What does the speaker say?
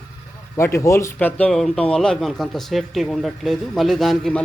వాటి హోల్స్ పెద్ద ఉండటం వల్ల అవి మనకు అంత సేఫ్టీగా ఉండట్లేదు. మళ్ళీ దానికి మళ్ళీ.